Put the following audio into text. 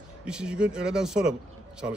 Üçüncü gün öğleden sonra.